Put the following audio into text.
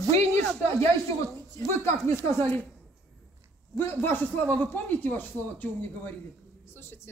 Вы не что, я еще вот, вы как мне сказали? Вы ваши слова, вы помните ваши слова, что вы мне говорили? Слушайте,